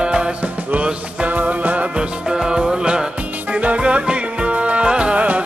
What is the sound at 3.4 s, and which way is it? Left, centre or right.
Music, right.